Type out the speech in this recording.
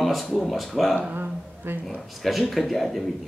Москву, Москва. Скажи-ка, дядя, видни.